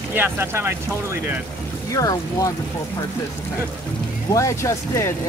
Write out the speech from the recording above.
Yes, that time I totally did. You're a wonderful participant. What I just did